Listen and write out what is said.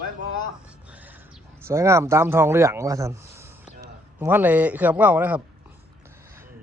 สวยงามตามท้องเรื่องว่าซั่น ผมว่าในเคลือบเงานะครับ